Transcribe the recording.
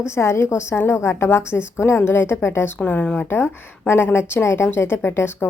శారీకి వస్తాను ఒక అట్ట బాక్స్ తీసుకుని అందులో అయితే పెట్టేసుకున్నాను అనమాట. మనకు నచ్చిన ఐటమ్స్ అయితే పెట్టేసుకోవాలి.